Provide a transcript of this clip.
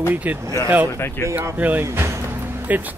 We could help. Thank you. Really. It's